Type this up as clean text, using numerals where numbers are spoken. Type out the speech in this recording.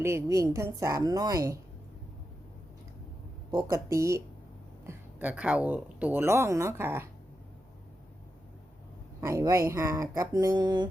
เลขวิ่งทั้งสามน้อย ปกติ กับเข่าตัวร่องเนาะค่ะ ให้ไว้5 กับ 1